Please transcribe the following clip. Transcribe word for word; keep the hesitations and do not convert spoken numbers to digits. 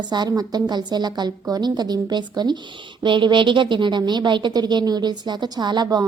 ఒకసారి మొత్తం కలిసేలా కలుపుకొని ఇంకా దింపేసుకొని వేడివేడిగా తినడమే. బయట దొరికే నూడిల్స్ లాగా చాలా బాగుంటుంది.